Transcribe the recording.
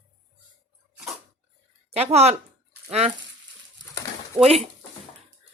แจ็คพอตอ่ะ อุ้ย